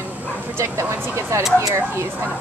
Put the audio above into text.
Predict that once he gets out of here, he is going to